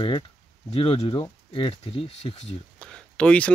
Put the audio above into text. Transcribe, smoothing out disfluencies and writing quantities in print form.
8008360। तो इस।